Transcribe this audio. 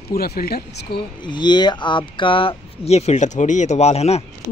पूरा फिल्टर इसको। ये आपका ये फिल्टर थोड़ी, ये तो वाल है ना।